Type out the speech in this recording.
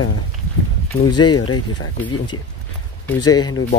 Nuôi dê ở đây thì phải quý vị anh chị, nuôi dê hay nuôi bò.